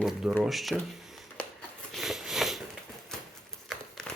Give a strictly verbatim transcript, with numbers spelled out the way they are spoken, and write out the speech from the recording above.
Було б дорожче.